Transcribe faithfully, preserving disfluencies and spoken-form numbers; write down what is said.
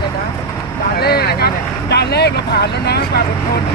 นะด่านแรกนะครับด่านแรกเราผ่านแล้วนะความอดทน